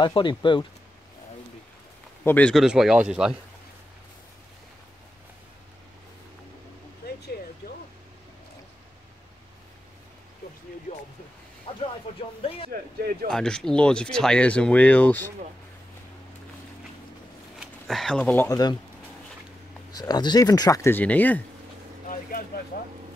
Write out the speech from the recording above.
I thought in boot. Won't be as good as what yours is like. Say cheers, Joe. Josh's new job. I drive for John Deere. And just loads of tyres and wheels. A hell of a lot of them. So, oh, there's even tractors in here.